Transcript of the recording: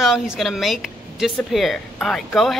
He's gonna make disappear. All right, go ahead.